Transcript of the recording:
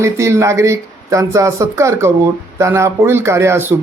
नागरिक त्यांचा सत्कार करून त्यांना पुढील कार्यास.